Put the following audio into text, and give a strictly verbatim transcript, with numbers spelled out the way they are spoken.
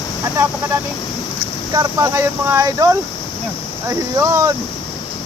Ang napakadaming karpa ngayon, mga idol. Ayun.